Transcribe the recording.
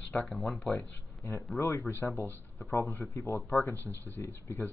Stuck in one place. And it really resembles the problems with people with Parkinson's disease because